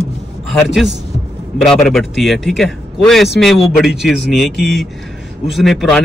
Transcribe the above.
हर चीज बराबर बढ़ती है, ठीक है। कोई इसमें वो बड़ी चीज नहीं है कि उसने पुराने।